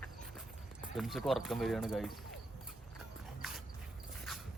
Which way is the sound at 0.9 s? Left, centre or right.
Centre.